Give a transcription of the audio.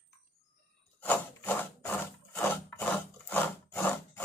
(no speech)